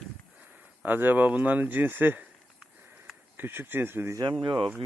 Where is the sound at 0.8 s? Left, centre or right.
Right.